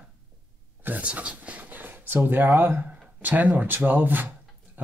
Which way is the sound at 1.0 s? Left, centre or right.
Right.